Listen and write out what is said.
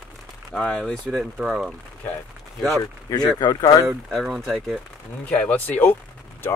Alright, at least we didn't throw them. Okay. Here's your code card. Everyone take it. Okay, let's see. Oh,